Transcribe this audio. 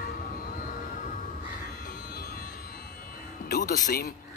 Do the same.